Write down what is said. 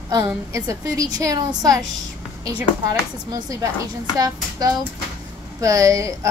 It's a foodie channel slash Asian products. It's mostly about Asian stuff, though. But